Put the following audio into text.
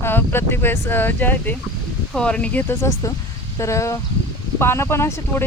प्रत्येक वेळेस जे आहे ते फवारणी घेतच असतो. तर पानं पण असे थोडे.